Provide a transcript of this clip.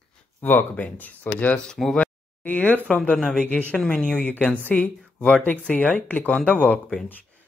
Workbench. So just move here from the navigation menu, you can see Vertex AI, click on the Workbench.